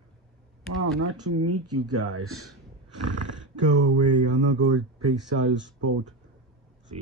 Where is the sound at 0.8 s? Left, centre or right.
Right.